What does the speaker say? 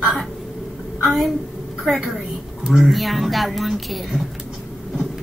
I'm Gregory. Yeah, I'm that one kid.